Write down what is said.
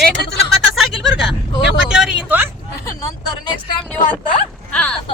मी तुला पत्ता सांगेल बरं का, त्या पत्त्यावर येतो हा. नंतर नेक्स्ट टाइम निवांत. हा.